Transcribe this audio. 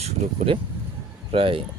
শুরু করে প্রায়।